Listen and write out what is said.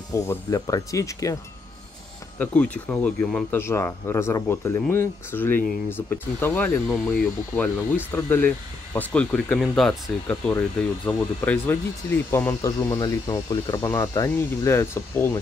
Повод для протечки. Такую технологию монтажа разработали мы, к сожалению, не запатентовали, но мы ее буквально выстрадали, поскольку рекомендации, которые дают заводы-производители по монтажу монолитного поликарбоната, они являются полностью